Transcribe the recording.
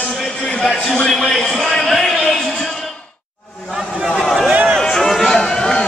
Victory back to winning ways. Ryan Bader, ladies and gentlemen. So again,